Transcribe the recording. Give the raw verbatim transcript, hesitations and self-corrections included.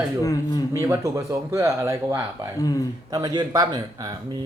อยู่ อืมอืม มีวัตถุประสงค์เพื่ออะไรก็ว่าไป อืม ถ้ามายื่นปั๊บเนี่ยอ่ามี